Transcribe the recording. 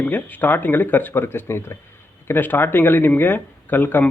ನಿಮಗೆ ಸ್ಟಾರ್ಟಿಂಗಲ್ಲಿ ಖರ್ಚು ಬರುತ್ತೆ ಸ್ನೇಹಿತರೆ. ಯಾಕೆಂದರೆ ಸ್ಟಾರ್ಟಿಂಗಲ್ಲಿ ನಿಮಗೆ ಕಲ್ಕಂಬ.